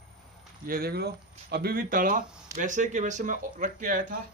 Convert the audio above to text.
ये देख लो, अभी भी ताला वैसे के वैसे मैं रख के आया था।